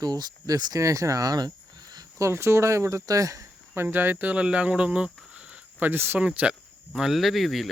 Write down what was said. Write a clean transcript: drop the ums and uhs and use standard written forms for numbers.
Tourist ഡെസ്റ്റിനേഷനാണ്. കുറച്ചുകൂടെ ഇവിടുത്തെ പഞ്ചായത്തുകളെല്ലാം കൂടെ ഒന്ന് പരിശ്രമിച്ചാൽ നല്ല രീതിയിൽ.